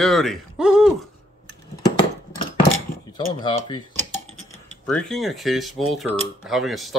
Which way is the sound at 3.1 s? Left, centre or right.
Centre.